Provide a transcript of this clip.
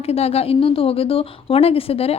ಹಾಕಿದಾಗ ಇನ್ನೊಂದು ಒಗೆದು ಒಣಗಿಸಿದರೆ.